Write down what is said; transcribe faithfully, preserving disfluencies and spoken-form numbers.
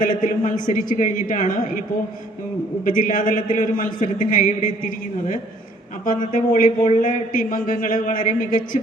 തലത്തിലും മത്സരിച്ച് കഴിഞ്ഞിട്ടാണ് ഇപ്പോൾ ഉപജില്ലാതലത്തിലൊരു മത്സരത്തിനായി ഇവിടെ എത്തിയിരിക്കുന്നത്. അപ്പോൾ അന്നത്തെ വോളിബോളിലെ ടീം അംഗങ്ങൾ വളരെ മികച്ച.